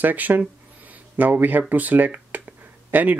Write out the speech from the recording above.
Section. Now we have to select any.